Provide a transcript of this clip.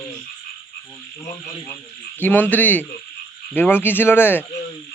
কি মন্ত্রী? বীরবল কি ছিল রে?